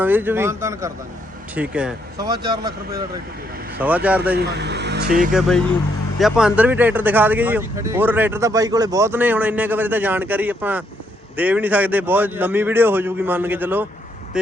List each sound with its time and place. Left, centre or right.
0.0 s a man's voice: centre
4.4 s speech: right
5.3 s a man's voice: centre